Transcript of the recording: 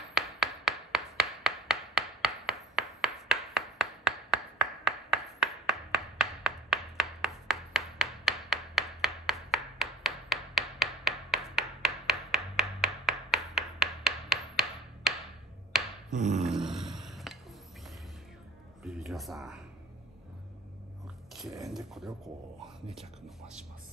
ビビりさん。オッケー。で、これをこうね、逆伸ばします。